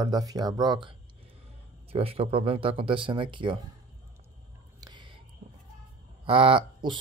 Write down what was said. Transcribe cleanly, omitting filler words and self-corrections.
De afiar a broca, que eu acho que é o problema que tá acontecendo aqui, ó. O